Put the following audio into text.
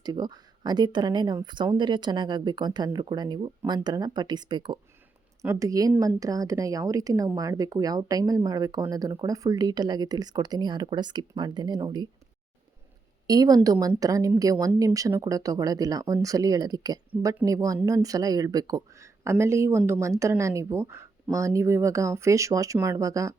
ಅದೇ ಥರನೇ ನಮ್ಮ ಸೌಂದರ್ಯ ಚೆನ್ನಾಗಾಗಬೇಕು ಅಂತಂದರೂ ಕೂಡ ನೀವು ಮಂತ್ರನ ಪಠಿಸಬೇಕು. ಅದು ಏನು ಮಂತ್ರ, ಅದನ್ನು ಯಾವ ರೀತಿ ನಾವು ಮಾಡಬೇಕು, ಯಾವ ಟೈಮಲ್ಲಿ ಮಾಡಬೇಕು ಅನ್ನೋದನ್ನು ಕೂಡ ಫುಲ್ ಡೀಟೇಲಾಗಿ ತಿಳಿಸ್ಕೊಡ್ತೀನಿ. ಯಾರು ಕೂಡ ಸ್ಕಿಪ್ ಮಾಡ್ದೇ ನೋಡಿ. ಈ ಒಂದು ಮಂತ್ರ ನಿಮಗೆ ಒಂದು ನಿಮಿಷನೂ ಕೂಡ ತೊಗೊಳ್ಳೋದಿಲ್ಲ ಒಂದು ಸಲ ಹೇಳೋದಕ್ಕೆ. ಬಟ್ ನೀವು 11 ಸಲ ಹೇಳಬೇಕು. ಆಮೇಲೆ ಈ ಒಂದು ಮಂತ್ರನ ನೀವು ಇವಾಗ ಫೇಸ್ ವಾಶ್ ಮಾಡುವಾಗ.